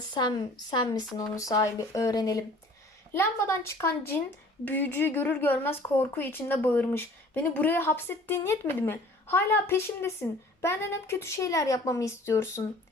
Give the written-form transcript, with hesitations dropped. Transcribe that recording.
Sen misin onun sahibi? Öğrenelim. Lambadan çıkan cin büyücüyü görür görmez korku içinde bağırmış. Beni buraya hapsettiğin yetmedi mi? Hala peşimdesin. Benden hep kötü şeyler yapmamı istiyorsun.